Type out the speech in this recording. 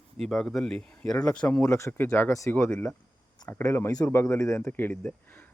ಈ ಭಾಗದಲ್ಲಿ 2 ಲಕ್ಷ 3 ಲಕ್ಷಕ್ಕೆ ಜಾಗ ಸಿಗೋದಿಲ್ಲ. ಆ ಕಡೆ ಎಲ್ಲ ಮೈಸೂರು ಭಾಗದಲ್ಲಿದೆ ಅಂತ ಕೇಳಿದ್ದೆ.